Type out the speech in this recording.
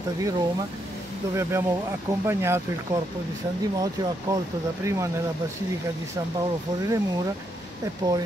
Di Roma, dove abbiamo accompagnato il corpo di San Timoteo, accolto da prima nella Basilica di San Paolo fuori le mura e poi